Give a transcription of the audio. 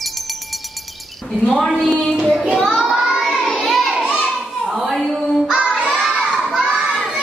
Good morning. Good morning. How are you?